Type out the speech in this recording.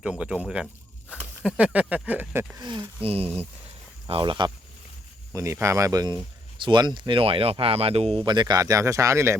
จมกับจมคือกัน เอาละครับ มื้อนี้พามาเบิงสวนหน่อยๆเนาะพามาดูบรรยากาศยามเช้าๆนี่แหละ